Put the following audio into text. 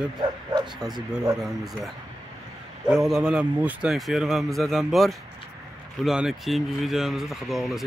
Chiqazib beraveramiz. Bu yoqda mana Mustang fermamizdan bor. Bularni keyingi videomizda, xudo xohlasa.